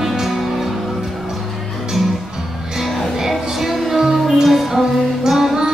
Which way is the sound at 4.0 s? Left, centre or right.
Centre.